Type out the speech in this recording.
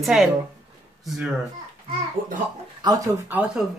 10. 0. Out of.